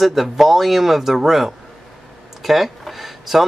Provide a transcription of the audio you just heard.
It the volume of the room. Okay? So on